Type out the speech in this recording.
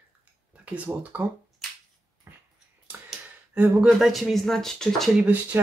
Takie złotko. W ogóle dajcie mi znać, czy chcielibyście